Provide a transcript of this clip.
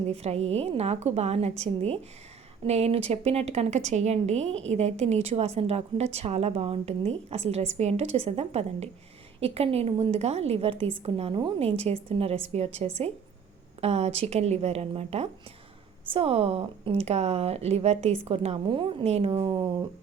Fry నాకు బాగా నచ్చింది. నేను చెప్పినట్టు కనుక చెయ్యండి, ఇదైతే నీచు వాసన రాకుండా చాలా బాగుంటుంది. అసలు రెసిపీ ఏంటో చూసేద్దాం పదండి. ఇక్కడ నేను ముందుగా లివర్ తీసుకున్నాను. నేను చేస్తున్న రెసిపీ వచ్చేసి చికెన్ లివర్ అనమాట. సో ఇంకా లివర్ తీసుకున్నాము. నేను.